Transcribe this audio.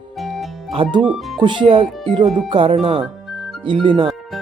ಅದು ಖುಷಿಯಾಗಿ ಇರೋದು ಕಾರಣ ಇಲ್ಲಿನ.